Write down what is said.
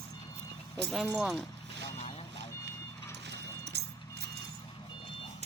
ต้นไม้ม่วง